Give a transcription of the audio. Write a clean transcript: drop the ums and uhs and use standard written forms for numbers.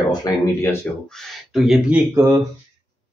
Offline media से हो, तो ये भी एक।